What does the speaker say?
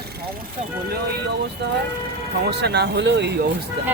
সমস্যা হলেও এই অবস্থা হয়, সমস্যা না হলেও এই অবস্থা।